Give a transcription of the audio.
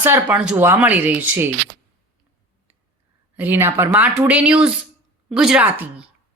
અસર પણ જોવા મળી રહી છે. Reena Parmar, today news Gujarati.